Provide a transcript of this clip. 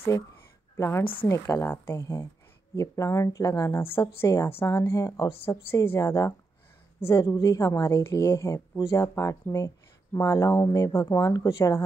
से प्लांट्स निकल आते हैं। ये प्लांट लगाना सबसे आसान है और सबसे ज़्यादा ज़रूरी हमारे लिए है। पूजा पाठ में, मालाओं में भगवान को चढ़ाने।